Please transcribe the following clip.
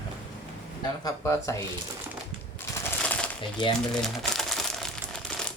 แล้วนะครับก็ใส่ แยมไปเลยนะครับ